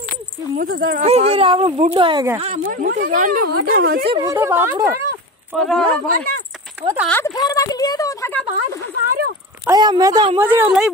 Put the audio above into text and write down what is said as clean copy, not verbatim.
मुं तो जाण कई आपणो बूढ़ो है क्या? मुं तो जाण बूढ़ो हंसी बूढ़ो बापड़ो। और वो तो हाथ फेरवा के लिए तो थाका हाथ फंसा रियो। अया मैं तो समझ रहा लई।